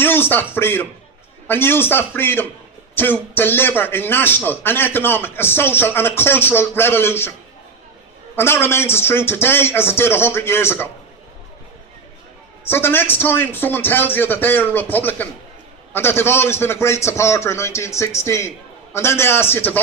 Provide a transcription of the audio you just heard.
Use that freedom, and use that freedom to deliver a national, an economic, a social and a cultural revolution. And that remains as true today as it did 100 years ago. So the next time someone tells you that they are a Republican and that they've always been a great supporter in 1916, and then they ask you to vote.